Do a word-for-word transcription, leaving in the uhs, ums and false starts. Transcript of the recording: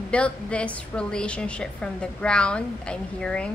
Built this relationship from the ground, I'm hearing.